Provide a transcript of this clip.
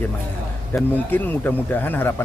Dan mungkin mudah-mudahan harapan.